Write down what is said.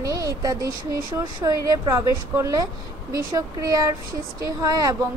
ইত্যাদি শিশুর শরীরে প্রবেশ করলে বিষক্রিয়ার সৃষ্টি হয় এবং।